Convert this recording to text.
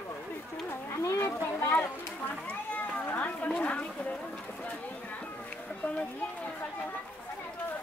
A mí me pelaron.